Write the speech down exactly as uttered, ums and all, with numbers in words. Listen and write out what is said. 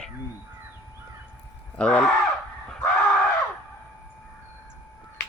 അത് നല്ല.